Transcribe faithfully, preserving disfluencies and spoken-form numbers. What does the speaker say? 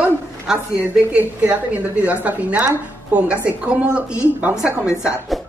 Así es de que quédate viendo el video hasta el final, póngase cómodo y vamos a comenzar.